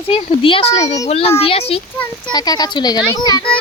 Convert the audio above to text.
দিয়ে আসলে বললাম দিয়ে আসি, একা একা চলে গেল।